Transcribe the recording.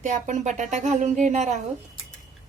ते आपण बटाटा घालून घेणार आहोत.